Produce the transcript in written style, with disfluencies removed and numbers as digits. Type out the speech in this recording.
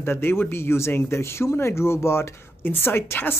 That they would be using their humanoid robot inside Tesla.